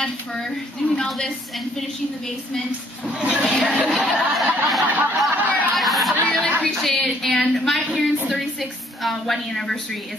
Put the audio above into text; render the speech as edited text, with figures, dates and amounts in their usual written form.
For doing all this and finishing the basement. And for us, we really appreciate it. And my parents' 36th wedding anniversary is